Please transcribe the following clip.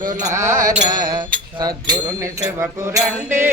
సద్గురుని సేవకు రండి.